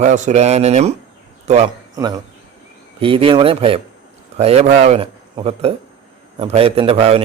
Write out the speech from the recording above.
സുരാനനം ത്വാം എന്നാണ്. ഭീതി എന്ന് പറഞ്ഞാൽ ഭയം, ഭയഭാവന, മുഖത്ത് ഭയത്തിന്റെ ഭാവന.